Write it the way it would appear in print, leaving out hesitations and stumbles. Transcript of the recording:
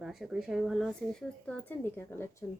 আশা করি সবাই ভালো আছেন, সুস্থ আছেন। দীঘা কালেকশন।